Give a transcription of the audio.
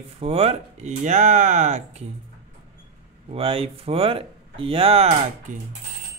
For yak. Y for yak.